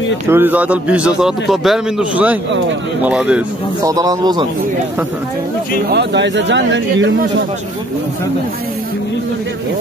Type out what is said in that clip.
400 aytilib 500 so'rab turib bermay tursiz, ay. Молодец. Savdolangiz bo'lsin. Dayzacan 20 so'm.